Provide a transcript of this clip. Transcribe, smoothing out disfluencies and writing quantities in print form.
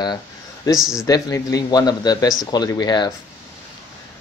This is definitely one of the best quality we have.